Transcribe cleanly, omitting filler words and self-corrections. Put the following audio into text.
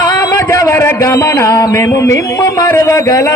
సామజవర గమన మేము మిమ్ము మరువగల.